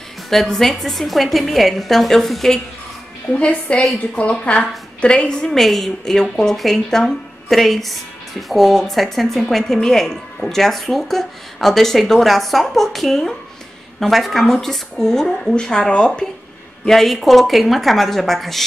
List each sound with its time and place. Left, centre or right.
0.3 s speech: centre
3.3 s a woman's voice: left
5.5 s speech: centre